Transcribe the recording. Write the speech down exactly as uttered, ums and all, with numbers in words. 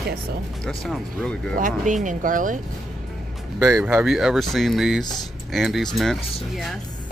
Queso. That sounds really good. huh? Black bean and garlic. Babe, have you ever seen these Andes mints? Yes.